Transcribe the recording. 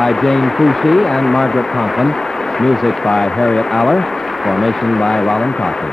By Jane Foushee and Margaret Conklin. Music by Harriet Aller. Formation by Roland Coffey.